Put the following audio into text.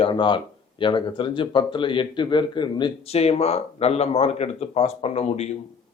ஆனால் எனக்கு தெரிஞ்சு 10ல் 8 பேருக்கு நிச்சயமா நல்ல மார்க் எடுத்து பாஸ் பண்ண முடியும்.